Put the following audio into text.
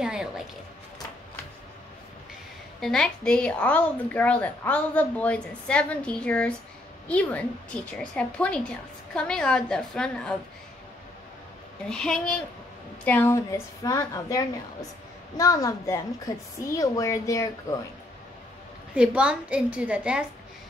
I like it. The next day, all of the girls and all of the boys and seven teachers, even teachers, had ponytails coming out the front of and hanging down the front of their nose. None of them could see where they're going. They bumped into the desk.